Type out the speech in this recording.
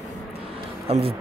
I'm